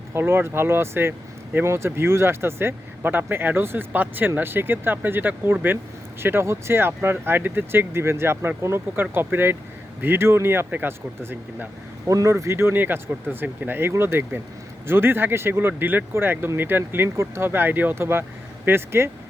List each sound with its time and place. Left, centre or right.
0.1 s speech: right
12.0 s speech: right
12.7 s speech: right